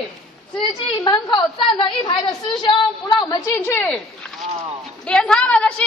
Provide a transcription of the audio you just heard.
慈济门口站了一排的师兄，不让我们进去，连他们的。